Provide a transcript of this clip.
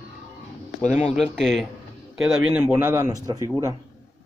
Podemos ver que queda bien embonada nuestra figura.